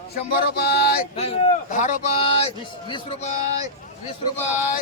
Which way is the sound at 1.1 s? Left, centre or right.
Left.